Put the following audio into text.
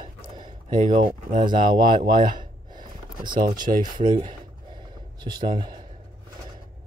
Here you go, there's our white wire. It's all chafed fruit, just on.